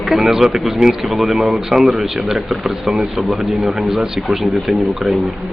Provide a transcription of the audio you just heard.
Мене звати Кузьмінський Володимир Олександрович, я директор представництва благодійної організації «Кожній дитині в Україні».